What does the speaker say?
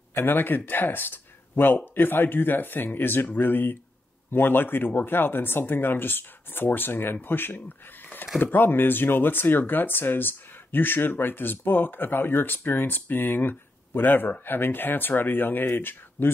And then I could test, well, if I do that thing, is it really more likely to work out than something that I'm just forcing and pushing? But the problem is, let's say your gut says you should write this book about your experience being whatever, having cancer at a young age,